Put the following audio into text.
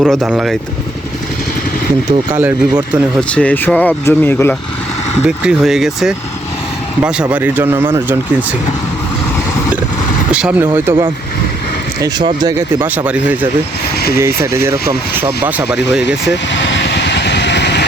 বোরো ধান লাগাইতো। কিন্তু কালের বিবর্তনে হচ্ছে এই সব জমি এগুলা বিক্রি হয়ে গেছে, বাসা বাড়ির জন্য মানুষজন কিনছে। সামনে হয়তো বা এই সব জায়গাতে বাসা বাড়ি হয়ে যাবে। এই যে এই সাইডে যেরকম সব বাসা বাড়ি হয়ে গেছে।